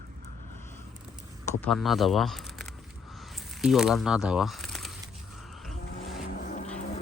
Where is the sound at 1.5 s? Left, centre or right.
Centre.